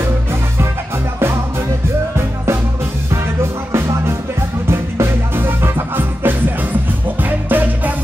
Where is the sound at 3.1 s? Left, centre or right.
Right.